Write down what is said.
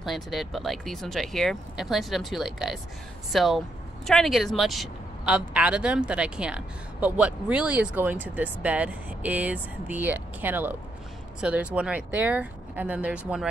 Planted it, but like these ones right here, I planted them too late, guys. So I'm trying to get as much out of them that I can. But what really is going to this bed is the cantaloupe. So there's one right there, and then there's one right